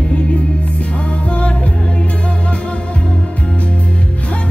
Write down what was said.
살아야.